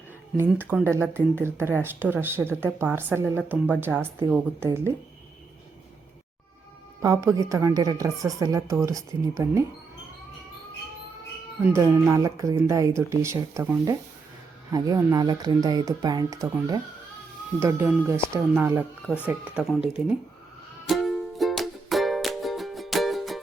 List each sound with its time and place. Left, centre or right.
0.3 s a woman's voice: centre
7.0 s a woman's voice: centre
11.6 s a woman's voice: centre
20.9 s music: centre